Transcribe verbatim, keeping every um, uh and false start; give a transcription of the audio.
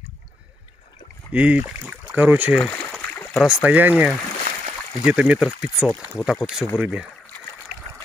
И, короче, расстояние где-то метров пятьсот. Вот так вот все в рыбе.